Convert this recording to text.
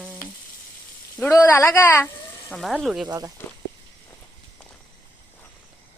Ludo झाला का? थांबा, लुडे बघा.